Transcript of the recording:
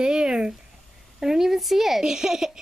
There. I don't even see it.